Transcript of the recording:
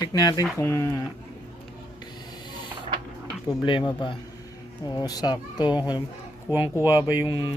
Check natin kung problema pa. O sakto, kuwang-kuha ba yung